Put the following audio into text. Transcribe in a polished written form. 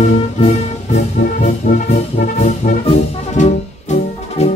(no speech)